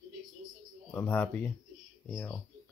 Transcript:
I'm happy, you know.